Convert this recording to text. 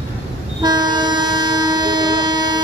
(no speech)